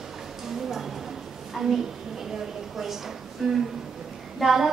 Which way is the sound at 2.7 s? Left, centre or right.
Centre.